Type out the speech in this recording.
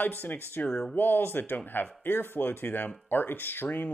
Pipes and exterior walls that don't have airflow to them are extremely